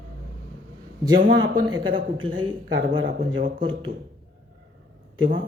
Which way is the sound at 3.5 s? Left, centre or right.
Right.